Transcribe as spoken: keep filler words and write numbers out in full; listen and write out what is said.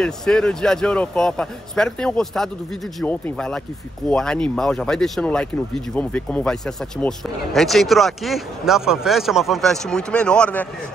Terceiro dia de Eurocopa. Espero que tenham gostado do vídeo de ontem. Vai lá que ficou animal. Já vai deixando o like no vídeo e vamos ver como vai ser essa atmosfera. A gente entrou aqui na FanFest, é uma FanFest muito menor, né?